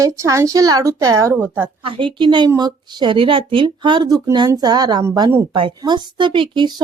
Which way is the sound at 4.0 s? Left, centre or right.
Right.